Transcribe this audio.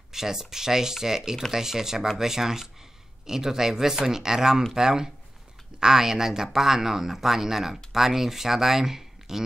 Przez przejście i tutaj się trzeba wysiąść. I tutaj wysuń rampę. A, jednak dla panu, na pani, no, pani wsiadaj. I